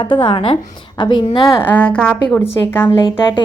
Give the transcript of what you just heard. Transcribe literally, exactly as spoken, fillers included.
ത്തതാണ്. അപ്പോൾ ഇന്ന് കാപ്പി കുടിച്ചേക്കാം, ലേറ്റായിട്ട്.